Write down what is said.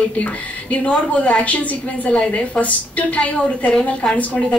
ನೀವು ನೋಡ್ಬೋದು, action sequence ಎಲ್ಲ ಇದೆ. ಫಸ್ಟ್ ಟೈಮ್ ಅವರು ತೆರೆ ಮೇಲೆ ಕಾಣಿಸ್ಕೊಂಡಿದ್ದಾರೆ.